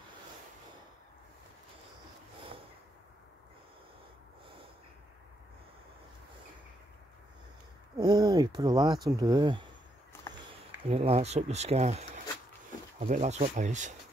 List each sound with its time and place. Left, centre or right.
8.0 s speech: centre
10.9 s speech: right
13.0 s speech: right